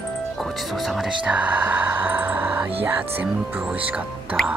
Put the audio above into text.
ごちそうさまでした。いや、全部美味しかった。